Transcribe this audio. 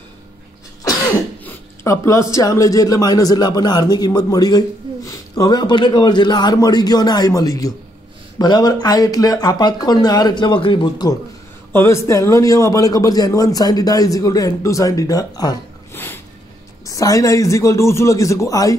આ પ્લસ છે, આમ લઈ જઈએ એટલે માઇનસ, એટલે આપણને આરની કિંમત મળી ગઈ. હવે આપણને ખબર છે, એટલે આર મળી ગયો અને આઈ મળી ગયો, બરાબર? આઈ એટલે આપાત કોણ ને આર એટલે વક્રીભૂત કોણ. હવે સ્નેલનો નિયમ આપણને ખબર છે, N1 sine theta is equal to N2 sine theta R. Sine i is equal to શું લખી શકું? આઈ.